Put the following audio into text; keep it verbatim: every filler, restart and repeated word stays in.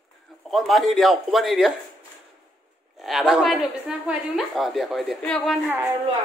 অকণ মাক এৰি দিয়া, অকণমান এৰি দিয়া, আধা ঘণ্টা। খুৱাই দিওঁ, বিচনা খুৱাই দিওঁ নে? অঁ, দিয়া, খুৱাই দিয়া। তুমি অকণমান লোৱা।